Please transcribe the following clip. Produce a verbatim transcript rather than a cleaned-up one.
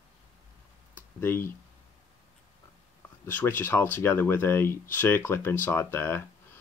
The, the switch is held together with a circlip inside there.